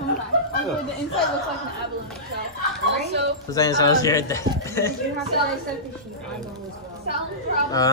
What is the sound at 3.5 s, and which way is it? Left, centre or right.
Speech, centre.